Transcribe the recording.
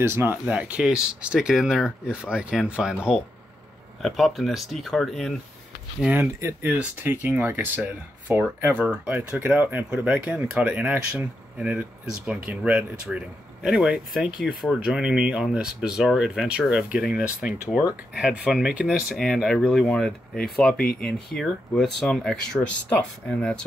Is not that case. Stick it in there if I can find the hole. I popped an SD card in and it is taking, like I said, forever. I took it out and put it back in and caught it in action, and it is blinking red. It's reading. Anyway, thank you for joining me on this bizarre adventure of getting this thing to work. Had fun making this, and I really wanted a floppy in here with some extra stuff, and that's